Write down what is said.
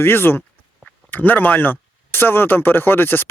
Візу. Нормально. Все воно там переходиться.